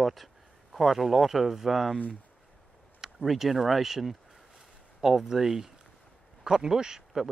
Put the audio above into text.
Got quite a lot of regeneration of the cottonbush, but